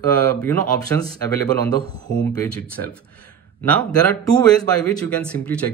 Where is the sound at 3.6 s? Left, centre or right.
Centre.